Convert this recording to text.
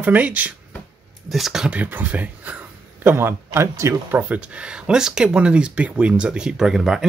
From each, there's got to be a profit. Come on, I do a profit. Let's get one of these big wins that they keep bragging about.